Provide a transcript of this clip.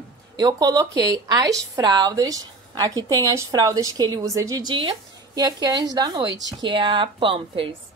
Eu coloquei as fraldas. Aqui tem as fraldas que ele usa de dia e aqui as da noite, que é a Pampers.